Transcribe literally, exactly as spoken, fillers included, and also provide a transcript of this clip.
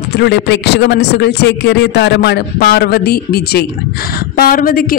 ത്തിലൂടെ പ്രേക്ഷക മനസ്സുകൾ ചേക്കേറിയ താരമാണ് പാർവതി വിജയ്. പാർവതിക്ക്.